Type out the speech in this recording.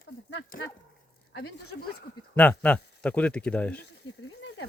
Ходи, на, на. А він дуже близько підходить. На, та куди ти кидаєш? Він дуже хитрий. Він не йде.